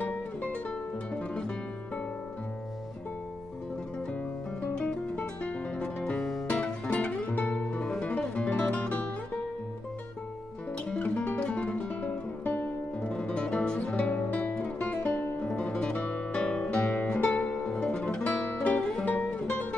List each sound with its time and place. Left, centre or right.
0.0 s music: left
5.4 s music: left
10.9 s music: left
18.2 s music: left